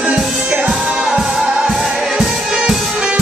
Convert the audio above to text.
The sky.